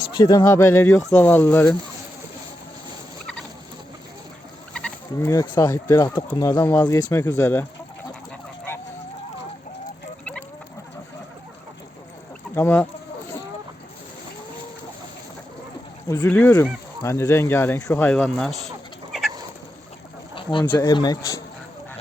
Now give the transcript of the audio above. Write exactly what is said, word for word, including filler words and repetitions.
Hiçbir şeyden haberleri yok zavallıların. Bilmiyor ki sahipleri artık bunlardan vazgeçmek üzere. Ama üzülüyorum. Hani rengarenk şu hayvanlar. Onca emek.